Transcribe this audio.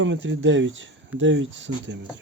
Діаметрі 9 см.